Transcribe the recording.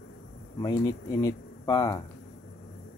Mainit-init pa.